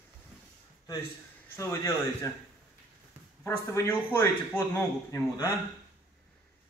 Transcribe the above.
То есть, что вы делаете? Просто вы не уходите под ногу к нему, да?